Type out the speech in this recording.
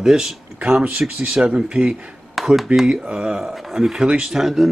This Comet 67P could be an Achilles tendon.